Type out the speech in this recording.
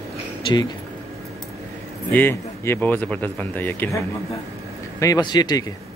ठीक, ये बहुत ज़बरदस्त बनता है, यकीन मानिए। नहीं बस ये ठीक है।